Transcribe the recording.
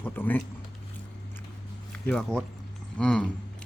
กดตรงนี้ ที่ว่าโค้ด